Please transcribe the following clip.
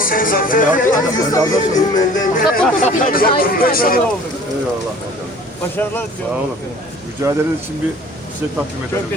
Kapatabiliriz. Eyvallah. Başarılar diliyorum. Sağ olun. Mücadele için bir çiçek takdim edelim.